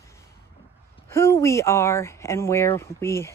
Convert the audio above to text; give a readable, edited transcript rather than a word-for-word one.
who we are and where we